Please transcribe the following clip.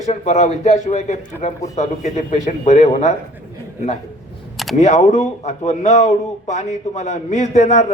Patient बरा होईल, त्याशिवाय काही श्रीरामपूर तालुक्याचे पेशंट बरे होणार नाही. मी आवडू अथवा न आवडू, पाणी तुम्हाला मीच देणार.